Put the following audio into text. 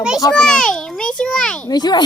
ไม่ช่วย ไม่ช่วย ไม่ช่วย